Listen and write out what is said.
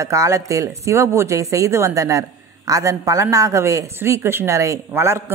காலத்தில் சிவபூஜை செய்து வந்தனர். அதன் பலனாகவே ஸ்ரீகிருஷ்ணரை வளர்க்கும்.